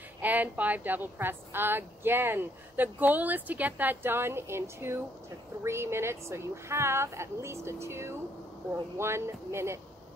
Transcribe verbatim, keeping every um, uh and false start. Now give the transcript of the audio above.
And five devil press again. The goal is to get that done in two to three minutes, so you have at least a two or one minute.